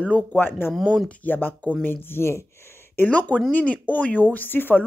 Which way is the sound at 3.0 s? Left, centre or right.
Left.